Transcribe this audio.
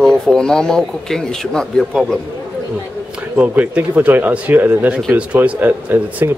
So for normal cooking, it should not be a problem. Well, great. Thank you for joining us here at the National Critics' Choice at the Singapore.